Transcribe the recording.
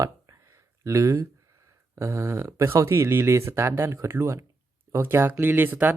ด หรือ ไปเข้าที่รีเลย์สตาร์ทด้านขดลวด ออกจากรีเลย์สตาร์ท